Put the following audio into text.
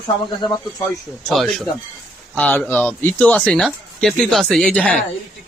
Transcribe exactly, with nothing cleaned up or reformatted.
আমার কাছে মাত্র ছয়শো। ছয়শো। আর ই তো আছেই না, কেতলি তো আছেই। এই যে হ্যাঁ।